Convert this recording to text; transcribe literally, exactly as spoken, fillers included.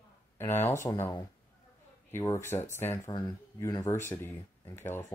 And I also know he works at Stanford University in California.